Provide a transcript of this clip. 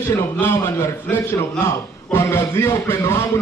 Of love and your reflection of love. Kuangazia upendo wangu.